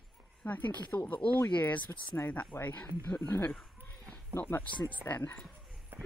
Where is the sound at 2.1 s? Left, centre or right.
Left.